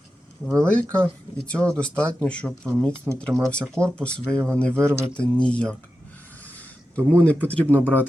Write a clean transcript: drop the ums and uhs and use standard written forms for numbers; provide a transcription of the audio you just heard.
Велика, і цього достатньо, щоб міцно тримався корпус, ви його не вирвете ніяк. Тому не потрібно брати.